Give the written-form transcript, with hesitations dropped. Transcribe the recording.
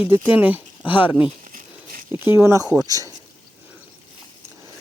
Дитини гарний, який вона хоче.